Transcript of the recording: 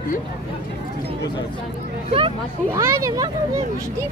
Ja, der macht das mit dem Stiefel.